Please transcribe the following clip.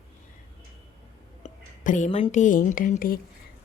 ప్రేమంటే ఏంటంటే?